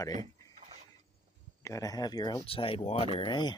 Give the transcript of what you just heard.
Gotta have your outside water, eh?